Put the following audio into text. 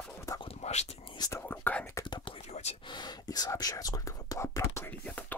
Вы вот так вот машете неистово руками, когда плывете, и сообщают, сколько вы проплыли. Это